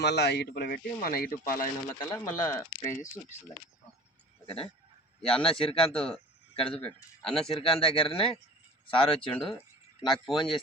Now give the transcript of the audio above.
మళ్ళీ యూట్యూబ్లో పెట్టి మన యూట్యూబ్ ఫాలో అయిన వాళ్ళకల్లా మళ్ళీ ప్రే చేసి చూపిస్తుంది. ఓకేనా? ఈ అన్న శ్రీకాంత్ ఇక్కడ చూపెట్టు. అన్న శ్రీకాంత్ దగ్గరనే సార్ వచ్చిండు, నాకు ఫోన్ చేసి.